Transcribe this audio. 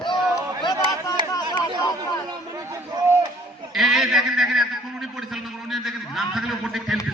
এই দেখেন দেখেন, এতক্ষণ উনি পরিচালনা করেন, উনি দেখেন গামছা উপর দিয়ে খেলতে।